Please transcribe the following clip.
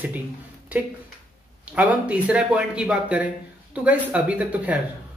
ठीक। अब हम तीसरा पॉइंट की बात करें तो गाइस अभी तक तो खैर।